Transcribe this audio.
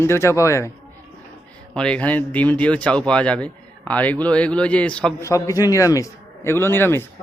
ডিম দিয়েও চাউ পাওয়া যাবে। আর এখানে ডিম দিয়েও চাউ পাওয়া যাবে। আর এগুলো যে সব কিছুই নিরামিষ, এগুলো নিরামিষ।